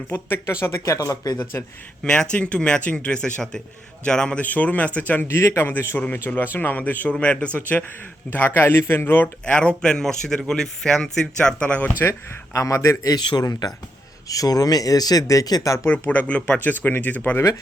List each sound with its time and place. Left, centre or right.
0.1 s speech: left
0.9 s speech: left
1.1 s speech: left
2.0 s a man's voice: centre
5.3 s speech: left
9.5 s a man's voice: centre
12.5 s speech: left
15.9 s speech: left